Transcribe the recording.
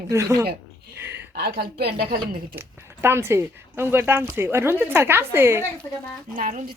আর খালি প্যান্টটা খালি এমনি করতো। টানছে, আমাকে টানছে। আর রঞ্জিত স্যার কাছে। না, রঞ্জিত।